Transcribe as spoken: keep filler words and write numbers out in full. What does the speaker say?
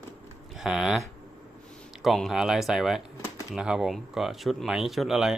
หา กล่องหาอะไรใส่ไว้ นะครับผมก็ชุดไหมชุดอะไร